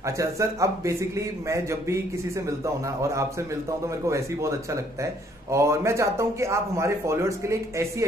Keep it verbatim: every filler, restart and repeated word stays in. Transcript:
अच्छा सर, अब बेसिकली मैं जब भी किसी से मिलता हूँ ना और आपसे मिलता हूँ तो मेरे को वैसे ही बहुत अच्छा लगता है, और मैं चाहता हूँ कि आप हमारे फॉलोअर्स के लिए एक ऐसी।